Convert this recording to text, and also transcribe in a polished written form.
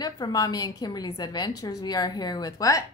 From Mommy and Kimberly's Adventures, we are here with what?